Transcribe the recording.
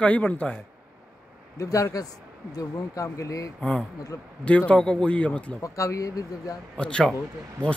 का ही बनता है। देवदार का जो वो काम के लिए। हाँ, मतलब देवताओं का वही है, मतलब पक्का भी है फिर देवदार। अच्छा, बहुत।